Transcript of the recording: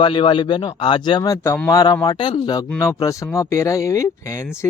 વાલી વાલી બહેનો, આજે અમે તમારા માટે લગ્ન પ્રસંગમાં પહેરાય એવી ફેન્સી.